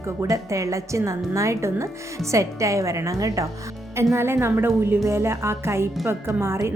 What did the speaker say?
കൂടെ തിളച്ച് നന്നായിട്ടൊന്ന് സെറ്റായി വരണം കേട്ടോ. എന്നാലേ നമ്മുടെ ഉലുവേല ആ കയ്പ്പൊക്കെ മാറി.